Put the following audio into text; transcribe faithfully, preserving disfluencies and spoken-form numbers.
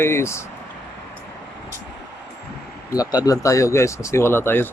Guys, lakad lang tayo guys kasi wala tayo.